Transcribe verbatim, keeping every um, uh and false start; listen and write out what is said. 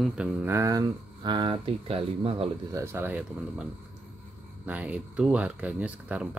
Dengan A tiga puluh lima kalau tidak salah ya teman-teman. Nah, itu harganya sekitar.